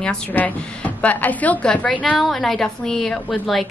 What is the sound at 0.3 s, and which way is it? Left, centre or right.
A woman's voice, left.